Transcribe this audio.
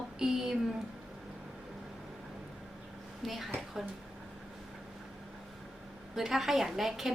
อิ่ม นี่ค่ะทุกคน คือถ้าใครอยากได้เข้ม